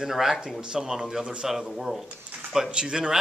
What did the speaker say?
Interacting with someone on the other side of the world, but she's interacting.